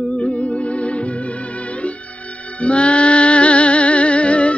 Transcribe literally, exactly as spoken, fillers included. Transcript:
My